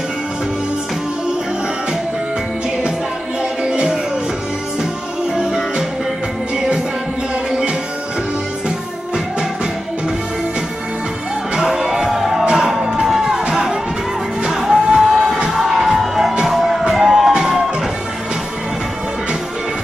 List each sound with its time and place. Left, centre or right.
3.6 s music: centre
5.3 s music: centre
8.6 s music: centre
11.6 s music: centre
13.3 s music: centre